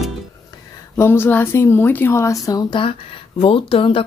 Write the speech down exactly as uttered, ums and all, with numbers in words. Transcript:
Vamos lá, sem muita enrolação, tá? Voltando a